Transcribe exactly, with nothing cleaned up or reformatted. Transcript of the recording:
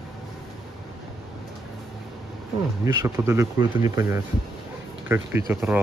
О, Миша Подоляку это не понять, как пить от.